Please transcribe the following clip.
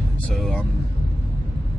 So I'm